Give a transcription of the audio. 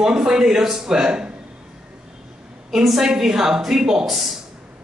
Want to find the area of square. Inside we have three boxes.